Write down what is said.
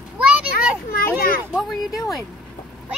What is it? What were you doing?